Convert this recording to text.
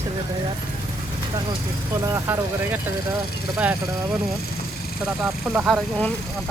यात दाखवते, फुलं हार वगैरे घेतलं तिथं तिकडं बायाकडं बनवून. तर आता फुलं हार घेऊन आता.